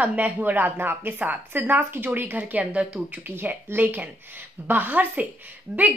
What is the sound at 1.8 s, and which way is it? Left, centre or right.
Speech, right.